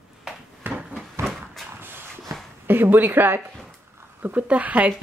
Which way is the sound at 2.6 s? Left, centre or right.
Right.